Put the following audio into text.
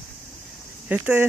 Este